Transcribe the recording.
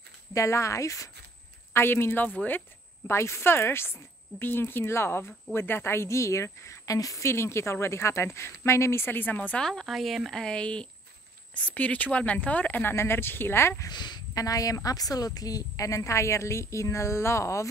The life I am in love with by first being in love with that idea and feeling it already happened. My name is Eliza Mozal. I am a spiritual mentor and an energy healer, and I am absolutely and entirely in love.